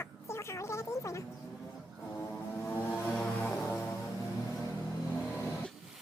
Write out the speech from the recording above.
สีขาวๆเล็กๆน่าจะยิ่งสวยเนาะ